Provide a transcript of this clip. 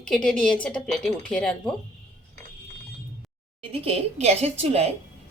কেটে নিয়েছি, একটা প্লেটে উঠিয়ে রাখবো। এদিকে গ্যাসের চুলায়